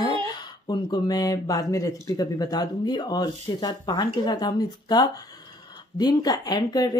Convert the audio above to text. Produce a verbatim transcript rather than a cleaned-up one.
है, उनको मैं बाद में रेसिपी कभी बता दूंगी। और उसके साथ पान के साथ हम इसका दिन का एंड कर रहे।